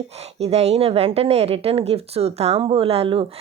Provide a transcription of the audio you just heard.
ఇది అయిన వెంటనే రిటర్న్ గిఫ్ట్స్, తాంబూలాలు.